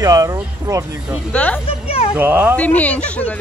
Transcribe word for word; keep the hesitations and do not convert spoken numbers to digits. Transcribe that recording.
Я ровненько. Да? Да. Ты меньше, наверное.